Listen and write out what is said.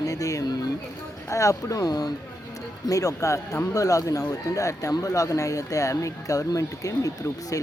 అనేది అప్పుడు మీరు ఒక తంబు లాగిన్ అవుతుంది. ఆ తంబు లాగిన్ అయితే మీకు గవర్నమెంట్కి మీ ప్రూఫ్స్.